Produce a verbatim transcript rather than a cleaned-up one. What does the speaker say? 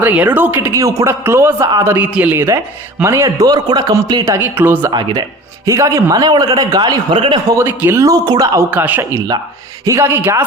ಅಂದ್ರೆ ಎರಡೂ ಕಿಟಕಿಯು ಕೂಡ ಕ್ಲೋಸ್ ಆದ ರೀತಿಯಲ್ಲಿ ಇದೆ. ಮನೆಯ ಡೋರ್ ಕೂಡ ಕಂಪ್ಲೀಟ್ ಆಗಿ ಕ್ಲೋಸ್ ಆಗಿದೆ. ಹೀಗಾಗಿ ಮನೆ ಒಳಗಡೆ ಗಾಳಿ ಹೊರಗಡೆ ಹೋಗೋದಕ್ಕೆ ಎಲ್ಲೂ ಕೂಡ ಅವಕಾಶ ಇಲ್ಲ. ಹೀಗಾಗಿ ಗ್ಯಾಸ್.